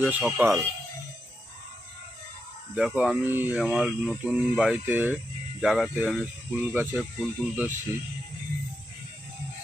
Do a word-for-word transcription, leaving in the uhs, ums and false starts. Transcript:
সকাল। দেখো, আমি আমার নতুন বাড়িতে জায়গাতে আমি ফুল গাছে ফুল তুলতে এসেছি।